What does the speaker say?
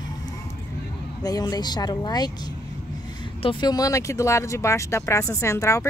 Venham deixar o like. Tô filmando aqui do lado de baixo da Praça Central.